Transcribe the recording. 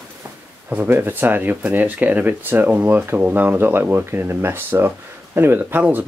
Have a bit of a tidy up in here. It's getting a bit unworkable now, and I don't like working in a mess. So anyway, the panels are